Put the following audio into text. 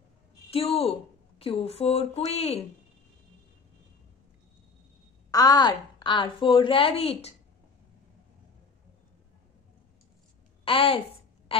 Q, Q for queen. R, R for rabbit. S,